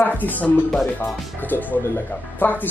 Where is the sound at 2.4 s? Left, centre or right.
Left.